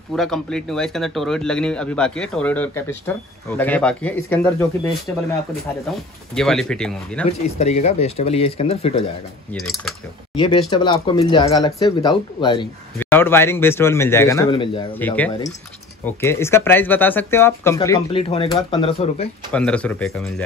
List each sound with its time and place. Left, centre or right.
0.1 s a man's voice: centre
7.8 s a man's voice: centre
9.5 s speech: centre
10.3 s a man's voice: centre
19.5 s speech: centre